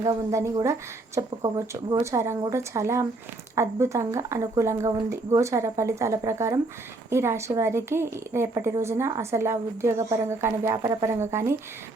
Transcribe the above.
ఉందని కూడా చెప్పుకోవచ్చు. గోచారం కూడా చాలా అద్భుతంగా అనుకూలంగా ఉంది. గోచార ఫలితాల ప్రకారం ఈ రాశి వారికి రేపటి రోజున అసలు ఉద్యోగపరంగా కానీ వ్యాపార పరంగా కానీ.